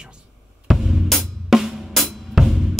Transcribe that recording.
します。